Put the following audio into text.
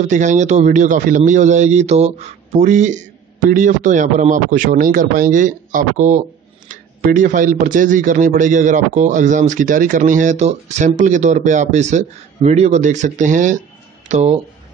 दिखाएंगे तो वीडियो काफ़ी लंबी हो जाएगी, तो पूरी PDF तो यहाँ पर हम आपको शो नहीं कर पाएंगे। आपको PDF file purchase ही करनी पड़ेगी अगर आपको एग्ज़ाम्स की तैयारी करनी है। तो सैंपल के तौर पे आप इस वीडियो को देख सकते हैं। तो।